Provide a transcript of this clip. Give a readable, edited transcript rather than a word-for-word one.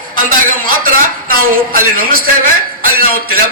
ಅಂದಾಗ ಮಾತ್ರ ನಾವು ಅಲ್ಲಿ ನಮಿಸ್ತೇವೆ, ಅಲ್ಲಿ ನಾವು ತಲೆ.